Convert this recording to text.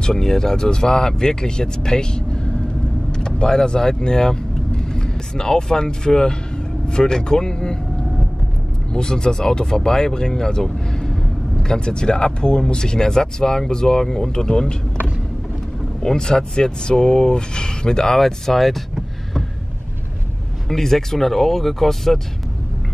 Funktioniert. Also es war wirklich jetzt Pech beider Seiten her. Ist ein Aufwand für den Kunden, muss uns das Auto vorbeibringen, also kannst jetzt wieder abholen, muss sich einen Ersatzwagen besorgen und, und, und. Uns hat's jetzt so mit Arbeitszeit um die 600 Euro gekostet.